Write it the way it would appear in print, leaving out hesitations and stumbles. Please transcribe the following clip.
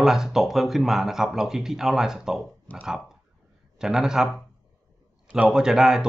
Outline Stroke เพิ่มขึ้นมานะครับ เราคลิกที่ Outline Stroke นะครับ จากนั้นนะครับ เราก็จะได้